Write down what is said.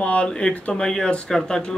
एक तो मैं ये अर्ज़ करता चलूँ।